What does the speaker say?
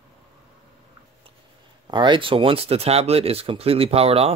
Alright, so once the tablet is completely powered off,